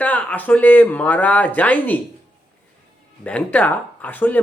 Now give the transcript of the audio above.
আসলে মারা যায়নি, ব্যাঙটা আসলে।